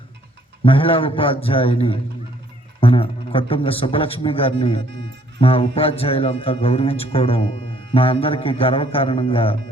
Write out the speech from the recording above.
మహిళా ఉపాధ్యాయుని మన కొట్టుంగ సుబ్బలక్ష్మి గారిని మా ఉపాధ్యాయులంతా గౌరవించుకోవడం మా అందరికీ గర్వకారణంగా.